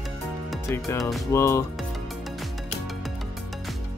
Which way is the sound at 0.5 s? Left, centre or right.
Centre.